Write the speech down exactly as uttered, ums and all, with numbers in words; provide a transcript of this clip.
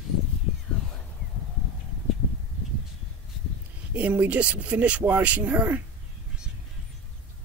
And we just finished washing her.